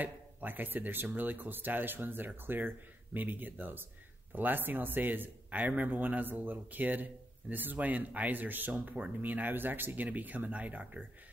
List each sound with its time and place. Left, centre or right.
0.0 s speech: right